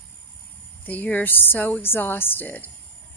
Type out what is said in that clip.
That you're so exhausted.